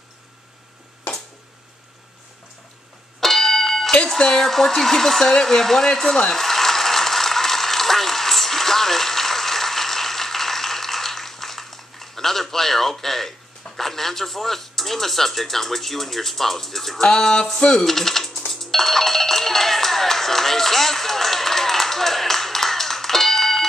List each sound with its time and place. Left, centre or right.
3.2 s music: centre
4.4 s speech: centre
6.3 s a sound: centre
13.7 s speech: centre
18.5 s ringtone: centre